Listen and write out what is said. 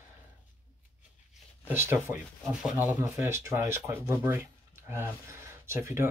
The stuff what I'm putting all over my face dries quite rubbery. So if you don't